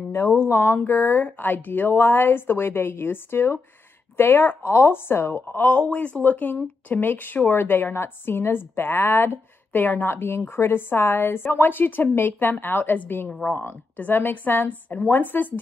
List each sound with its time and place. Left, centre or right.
0.5 s speech: left
5.5 s speech: left